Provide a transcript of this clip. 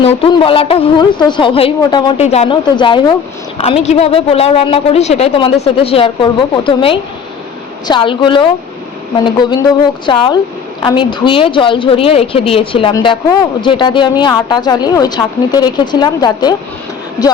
নতুন বলাটা ভুল, তো সবাই মোটামুটি জানো। তো যাই হোক, আমি কিভাবে পোলাও রান্না করি সেটাই তোমাদের সাথে শেয়ার করব। প্রথমেই চালগুলো, মানে গোবিন্দভোগ চাল আমি ধুয়ে জল ঝরিয়ে রেখে দিয়েছিলাম। দেখো, যেটা দিয়ে আমি আটা চালি ওই ছাঁকনিতে রেখেছিলাম যাতে